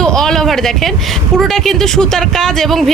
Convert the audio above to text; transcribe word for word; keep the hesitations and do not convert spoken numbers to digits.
All over দেখেন, পুরোটা কিন্তু সুতার কাজ এবং।